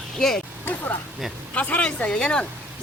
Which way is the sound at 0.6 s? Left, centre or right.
Left.